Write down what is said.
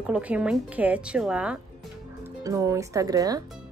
Eu coloquei uma enquete lá no Instagram.